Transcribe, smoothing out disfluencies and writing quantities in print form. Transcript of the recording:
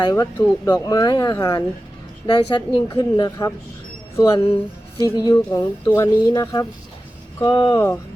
วัตถุดอกไม้อาหารได้ชัดยิ่งขึ้นนะครับ ส่วน CPU ของตัวนี้นะครับ ก็